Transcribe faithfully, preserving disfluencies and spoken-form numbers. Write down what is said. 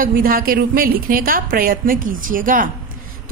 विधा के रूप में लिखने का प्रयत्न कीजिएगा।